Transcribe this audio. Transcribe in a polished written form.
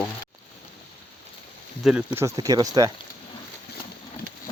Дивлюсь, тут щось таке росте.